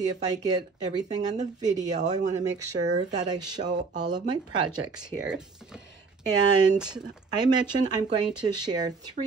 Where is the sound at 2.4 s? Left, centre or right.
Centre.